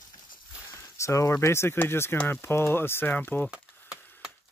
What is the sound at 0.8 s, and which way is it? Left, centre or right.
Speech, left.